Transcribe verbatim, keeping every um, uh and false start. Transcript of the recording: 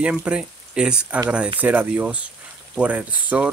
Siempre es agradecer a Dios por el sol.